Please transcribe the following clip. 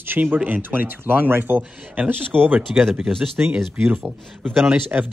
Chambered in 22 long rifle, and let's just go over it together because this thing is beautiful. We've got a nice